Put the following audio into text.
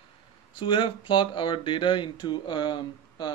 So we have plot our data into a